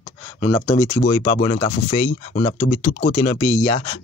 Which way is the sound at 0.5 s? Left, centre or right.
Centre.